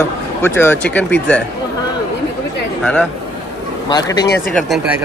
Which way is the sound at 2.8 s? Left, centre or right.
Centre.